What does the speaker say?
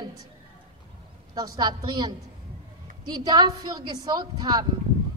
Der Stadt Trient, die dafür gesorgt haben,